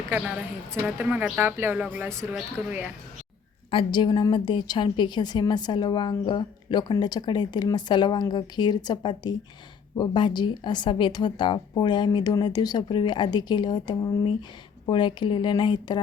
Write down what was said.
करणार आहे. चला तर मग आता आपल्या व्लॉगला सुरुवात करूया. आज जेवणामध्ये छानपैकी असे मसाला वांग, लोखंडाच्या कढईतील मसाला वांग, खीर, चपाती व भाजी असा बेत होता. पोळ्या मी 2 दिवसापूर्वी आधी केल्या होत्या, म्हणून मी पोळ्या केलेल्या नाहीत. तर.